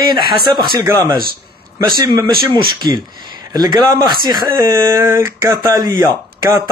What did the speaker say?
حسب أختي ال grammage، ماشي مشكل. الغرام أختي كاتاليا.